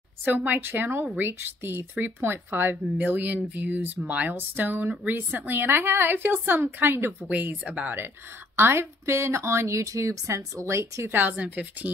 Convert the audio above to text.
So my channel reached the 3.5 million views milestone recently, and I feel some kind of ways about it. I've been on YouTube since late 2015.